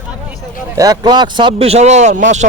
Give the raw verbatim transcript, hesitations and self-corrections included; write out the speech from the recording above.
এক লাখ ছাব্বিশ হাজার। মাশাআল্লাহ।